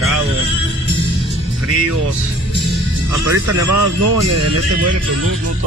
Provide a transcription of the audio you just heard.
Fríos. Hasta ahorita nevadas no, en este muelle, pues no.